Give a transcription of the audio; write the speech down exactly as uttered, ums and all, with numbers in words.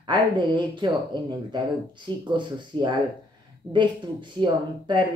Al derecho en el tarot psicosocial, destrucción, pérdida.